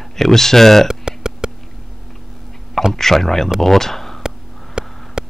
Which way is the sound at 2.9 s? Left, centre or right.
Centre.